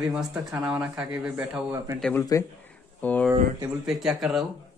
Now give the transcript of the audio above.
अभी मस्त खाना वाना खा के भी बैठा हुआ अपने टेबल पे, और टेबल पे क्या कर रहा हूँ।